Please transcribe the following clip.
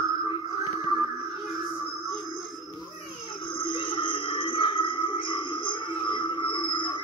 Oh, yes, it was really big. Yeah, really, really big.